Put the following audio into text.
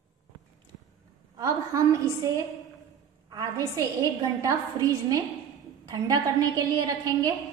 अब हम इसे आधे से 1 घंटा फ्रिज में ठंडा करने के लिए रखेंगे।